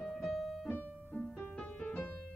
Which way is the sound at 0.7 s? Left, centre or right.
Left.